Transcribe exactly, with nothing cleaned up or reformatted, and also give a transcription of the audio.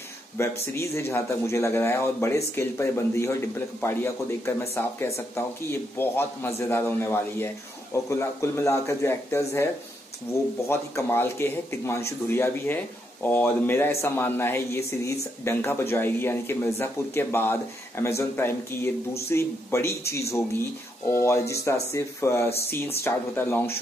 Web series है जहां तक मुझे लग रहा है, और बड़े स्केल पर बन रही है। और डिम्पल कपाड़िया को देखकर मैं साफ कह सकता हूं कि ये बहुत मजेदार होने वाली है। और कुल, कुल मिलाकर जो एक्टर्स है वो बहुत ही कमाल के हैं, तिग्मांशु धुलिया भी है। और मेरा ऐसा मानना है ये सीरीज डंका बजाएगी, यानी कि मिर्जापुर के बाद अमेजॉन प्राइम की ये दूसरी बड़ी चीज होगी। और जिस तरह से सीन स्टार्ट होता है लॉन्ग।